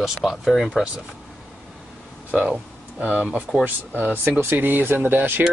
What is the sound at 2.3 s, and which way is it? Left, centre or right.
Speech, centre.